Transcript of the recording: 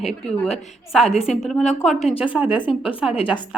आहे प्युअर साधे सिंपल. मला कॉटनच्या साध्या सिंपल साड्या जास्त.